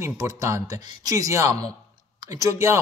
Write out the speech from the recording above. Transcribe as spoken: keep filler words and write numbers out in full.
L'importante, ci siamo, giochiamo.